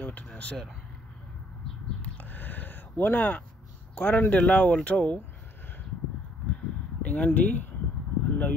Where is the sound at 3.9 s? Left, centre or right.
Left.